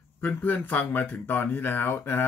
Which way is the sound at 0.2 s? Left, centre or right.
Left.